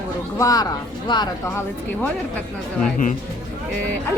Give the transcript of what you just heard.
Гвара. Гвара, то галицький говір так називається. Але